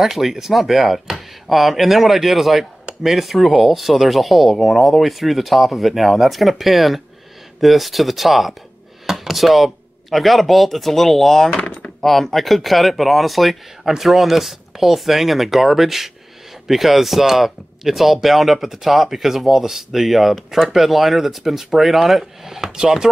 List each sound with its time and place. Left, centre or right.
0.0 s speech: centre
11.5 s speech: left
12.0 s speech: centre